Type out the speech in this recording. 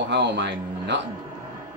How am I not?